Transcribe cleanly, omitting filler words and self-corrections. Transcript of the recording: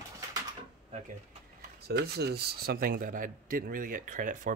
Okay, so this is something that I didn't really get credit for.